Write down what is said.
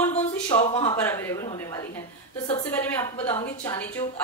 कौन कौन सी शॉप वहां पर अवेलेबल होने वाली है। तो सबसे पहले मैं आपको बताऊंगी चांदनी चौक।